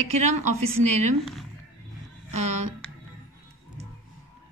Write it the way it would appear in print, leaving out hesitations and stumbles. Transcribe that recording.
Saccharum officinarum.